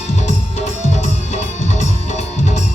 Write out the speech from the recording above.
(no speech)